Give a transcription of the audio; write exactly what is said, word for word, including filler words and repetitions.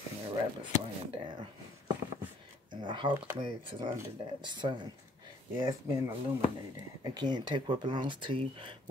And the rabbit's laying down. And the hawk legs is under that sun. Yeah, it's been illuminated. Again, take what belongs to you.